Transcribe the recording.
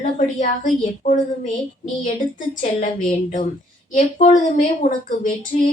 நல்லபடியாக எப்பொழுதுமே நீ எடுத்து செல்ல வேண்டும். எப்பொழுதுமே உனக்கு வெற்றியை.